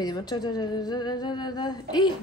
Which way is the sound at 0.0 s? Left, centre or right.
Centre.